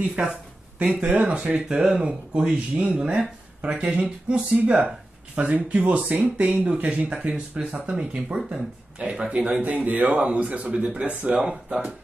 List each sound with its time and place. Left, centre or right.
0.2 s speech: right
0.7 s speech: right
1.7 s speech: centre; by 6.7 s right
7.1 s speech: right
11.3 s speech: right